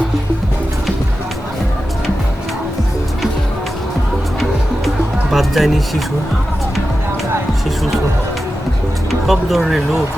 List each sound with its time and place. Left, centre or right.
5.3 s music: centre
9.0 s speech: centre